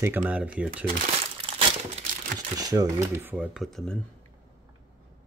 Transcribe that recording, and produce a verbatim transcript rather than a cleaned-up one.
Take them out of here too, just to show you before I put them in.